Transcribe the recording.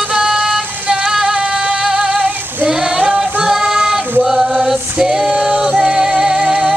The night that our flag was still there.